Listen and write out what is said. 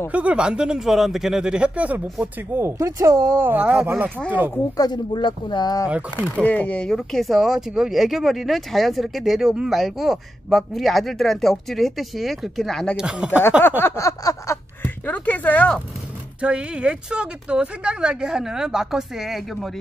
흙을 만드는 줄 알았는데 걔네들이 햇볕을 못 버티고. 그렇죠. 네, 다 말라 죽더라고. 그거까지는 몰랐구나. 아, 그럼요. 예, 예. 요렇게 해서 지금 애교머리는 자연스럽게 내려오면 말고 막 우리 아들들한테 억지로 했듯이 그렇게는 안 하겠습니다. 요렇게 해서요. 저희 옛 추억이 또 생각나게 하는 마커스의 애교머리.